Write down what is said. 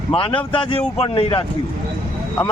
માનવતા જેવું પણ નહીં રાખ્યું.